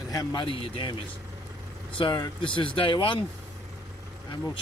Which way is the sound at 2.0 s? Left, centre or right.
Left.